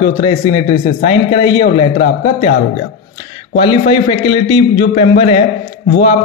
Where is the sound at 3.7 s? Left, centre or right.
Left.